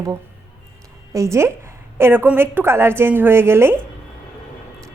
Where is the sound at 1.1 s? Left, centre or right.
Centre.